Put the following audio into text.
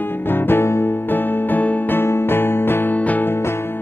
(no speech)